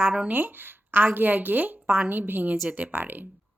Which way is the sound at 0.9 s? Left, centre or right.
Right.